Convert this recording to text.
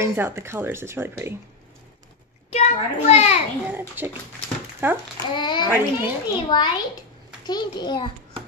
Brings out the colors. It's really pretty. Chocolate. Yeah, chicken. Huh? Candy, right? Candy.